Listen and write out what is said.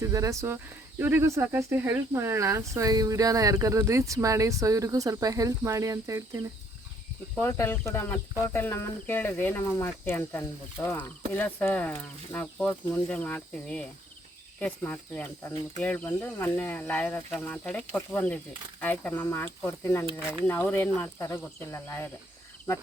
ಇದ್ದಾರೆ. ಸೊ ಇವರಿಗೂ ಸಾಕಷ್ಟು ಹೆಲ್ಪ್ ಮಾಡೋಣ. ಸೊ ಈ ವಿಡಿಯೋನ ಯಾರಿಗಾದ್ರು ರೀಚ್ ಮಾಡಿ, ಸೊ ಇವರಿಗೂ ಸ್ವಲ್ಪ ಹೆಲ್ಪ್ ಮಾಡಿ ಅಂತ ಹೇಳ್ತೀನಿ. ಈ ಕೋರ್ಟಲ್ಲಿ ಕೂಡ ಮತ್ತು ಕೋರ್ಟಲ್ಲಿ ನಮ್ಮನ್ನು ಕೇಳಿದ್ರು, ಏನಮ್ಮ ಮಾಡ್ತೀಯ ಅಂತ ಅಂದ್ಬಿಟ್ಟು. ಇಲ್ಲ ಸರ್, ನಾವು ಕೋರ್ಟ್ ಮುಂದೆ ಮಾಡ್ತೀವಿ, ಕೇಸ್ ಮಾಡ್ತೀವಿ ಅಂತ ಅಂದ್ಬಿಟ್ಟು ಹೇಳಿ ಬಂದು ಮೊನ್ನೆ ಲಾಯರ್ ಹತ್ರ ಮಾತಾಡಿ ಕೊಟ್ಟು ಬಂದಿದ್ವಿ. ಆಯ್ತಮ್ಮ, ಮಾಡಿಕೊಡ್ತೀನಿ ಅಂದಿದ್ರು. ಇನ್ನು ಅವ್ರು ಏನು ಮಾಡ್ತಾರೋ ಗೊತ್ತಿಲ್ಲ ಲಾಯರ್. ಮತ್ತು.